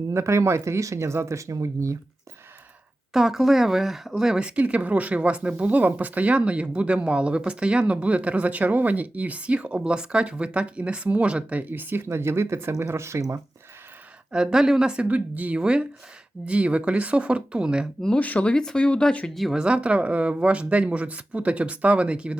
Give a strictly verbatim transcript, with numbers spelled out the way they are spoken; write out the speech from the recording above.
Не приймайте рішення в завтрашньому дні. Так, леви, леви, скільки б грошей у вас не було, вам постійно їх буде мало. Ви постійно будете розочаровані і всіх обласкать ви так і не зможете, і всіх наділити цими грошима. Е, Далі у нас ідуть діви. Діви, колесо фортуни. Ну що, ловіть свою удачу, діви. Завтра е, ваш день можуть спутати обставини, які.